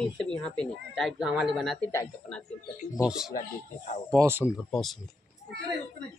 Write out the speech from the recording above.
ये सब यहाँ पे नहीं, डायरेक्ट गाँव वाले बनाते, डायरेक्ट अपना सेल करते, बहुत पूरा देख रेखाव। बहुत सुंदर, बहुत सुंदर।